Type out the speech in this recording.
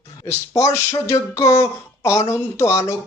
স্পর্শযোগ্য অনন্ত আলোক।